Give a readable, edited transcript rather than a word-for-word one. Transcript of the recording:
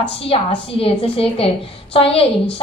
7R 系列这些给专业影像。